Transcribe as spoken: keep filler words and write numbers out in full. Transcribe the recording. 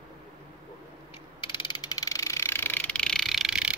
(no speech)